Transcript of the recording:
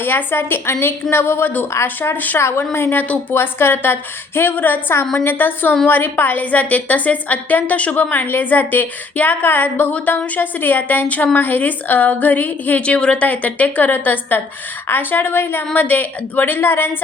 यासाठी अनेक नववधू आषाढ श्रावण महिन्यात उपवास करतात. हे व्रत सामान्यतः सोमवारी पाळले जाते, तसेच अत्यंत शुभ मानले जाते. या काळात बहुतांश स्त्रिया त्यांच्या माहेरीच घरी हे जे व्रत आहे तर ते करत असतात. आषाढ महिन्यामध्ये वडीलधाऱ्यांचा.